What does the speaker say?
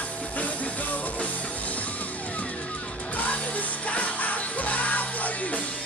Let you go. Under the sky, I cry for you.